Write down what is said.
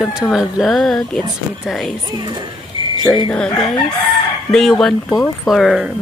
Welcome to my vlog. It's me, Taisi. So, yun na nga guys. Day 1 po for